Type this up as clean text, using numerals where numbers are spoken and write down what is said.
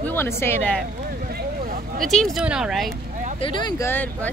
We want to say that the team's doing all right. They're doing good, but I